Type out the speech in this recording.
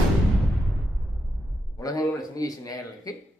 உலகெங்கும் சினிகேஷன் நேயர்களுக்கு.